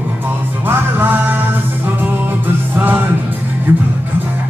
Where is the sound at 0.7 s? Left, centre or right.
Right.